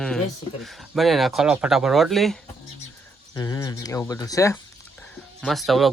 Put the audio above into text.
જય શ્રી કૃષ્ણ. બને નાખો, લો ફટાફટ રોટલી. એવું બધું છે. મસ્ત વ્લોગ.